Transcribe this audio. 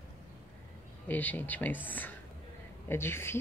E, gente, mas é difícil.